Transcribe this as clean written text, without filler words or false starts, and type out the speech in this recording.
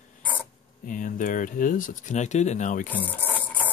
And there it is, it's connected, and now we can